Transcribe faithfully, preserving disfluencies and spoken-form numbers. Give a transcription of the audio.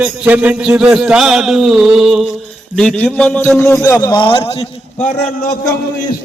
క్షమించి వేస్తాడు, నీతిమంతులుగా మార్చి పరలోకం.